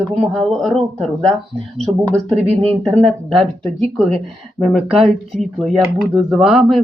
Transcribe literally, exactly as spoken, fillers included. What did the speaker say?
Допомога ло- роутеру, да? Щоб був безперебійний інтернет навіть тоді, коли вимикають світло. Я буду з вами.